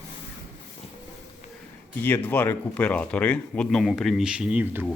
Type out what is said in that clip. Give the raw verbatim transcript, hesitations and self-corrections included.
Є два рекуператори в одному приміщенні і в другому.